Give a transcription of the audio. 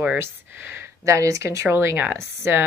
Source that is controlling us. So